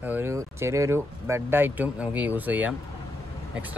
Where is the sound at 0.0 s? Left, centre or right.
Centre.